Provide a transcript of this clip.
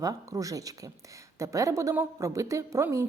Два кружечки. Тепер будемо робити промінчики.